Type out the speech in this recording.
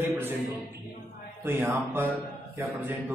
Present होती है। तो यहाँ पर क्या प्रेजेंट?